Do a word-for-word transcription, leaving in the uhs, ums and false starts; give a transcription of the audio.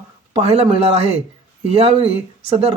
पाहायला मिळणार आहे. यावेळी सध्या.